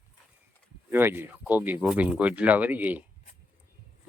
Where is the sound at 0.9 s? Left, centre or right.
Centre.